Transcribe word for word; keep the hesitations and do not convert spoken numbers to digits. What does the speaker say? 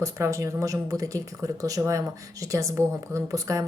По-справжньому зможемо бути тільки, коли проживаємо життя з Богом, коли ми пускаємо.